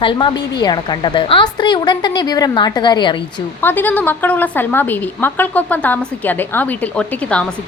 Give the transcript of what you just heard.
സൽമാ ബീവിയെയാണ് കണ്ടത്. ആ സ്ത്രീ ഉടൻ തന്നെ വിവരം നാട്ടുകാരെ അറിയിച്ചു. 11 മക്കളുള്ള സൽമാ ബീവി മക്കൾക്കൊപ്പം താമസിക്കാതെ ആ വീട്ടിൽ ഒറ്റയ്ക്ക് താമസിക്കും.